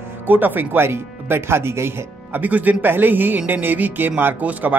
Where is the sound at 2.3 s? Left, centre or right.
Right.